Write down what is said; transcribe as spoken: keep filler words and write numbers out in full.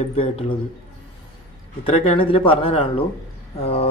ലഭ്യമായിട്ടുള്ളത്. ഇത്രയൊക്കെയാണ് ഇതിൽ പറഞ്ഞു തരാനുള്ളൂ.